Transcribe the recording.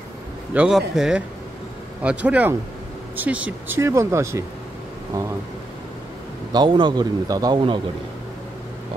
역 앞에 초량 77번 다시 나훈아 거리입니다. 나훈아 거리.